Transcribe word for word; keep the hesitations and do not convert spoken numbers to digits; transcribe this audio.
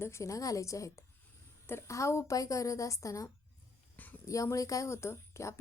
दक्षिणा घालायची आहेत. तर हा उपाय करत असताना यामुळे काय होतं की आपल्या.